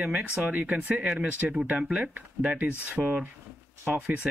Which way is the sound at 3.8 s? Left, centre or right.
Right.